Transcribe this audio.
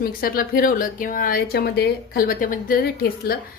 मिक्सरला फिरवलं किंवा याच्यामध्ये खलबत्त्यामध्ये जरी ठेचलं.